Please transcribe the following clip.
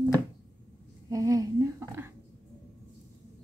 Enak.